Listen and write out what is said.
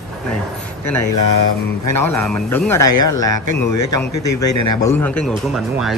Này, cái này là phải nói là mình đứng ở đây á, là cái người ở trong cái tivi này nè bự hơn cái người của mình ở ngoài.